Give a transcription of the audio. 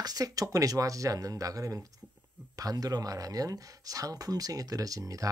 착색 조건이 좋아지지 않는다. 그러면 반대로 말하면 상품성이 떨어집니다.